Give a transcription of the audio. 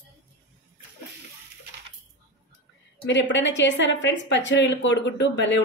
మీరు ఎప్పుడైనా చేశారా ఫ్రెండ్స్ పచ్చి రొయ్యలు కోడిగుడ్డు? భలే.